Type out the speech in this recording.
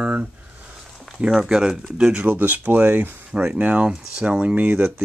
Here I've got a digital display right now telling me that